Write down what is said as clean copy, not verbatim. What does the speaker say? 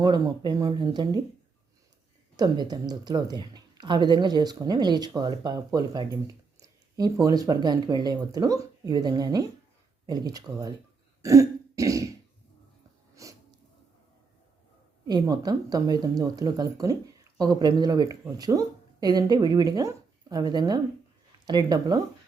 3 33 ఎంతండి? 99 ఒత్తులు అవుతాయండి. ఆ విధంగా చేసుకొని వెలిగించుకోవాలి పోలిపాడ్యమికి. ఈ పోలీస్ వర్గానికి వెళ్ళే ఒత్తులు ఈ విధంగానే వెలిగించుకోవాలి. ఈ మొత్తం 99 ఒత్తులు కలుపుకొని ఒక ప్రమిదలో పెట్టుకోవచ్చు, లేదంటే విడివిడిగా ఆ విధంగా రెడ్ డబ్బులో.